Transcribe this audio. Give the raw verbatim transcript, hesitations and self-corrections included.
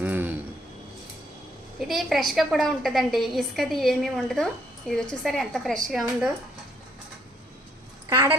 ఇది ఫ్రెష్గా కూడా ఉంటుందండి, ఇసుకది ఏమీ ఉండదు. ఇది చూసారా ఎంత ఫ్రెష్గా ఉందో. కాడ.